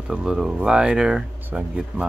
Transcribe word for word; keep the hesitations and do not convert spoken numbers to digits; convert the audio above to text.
A little lighter so I can get my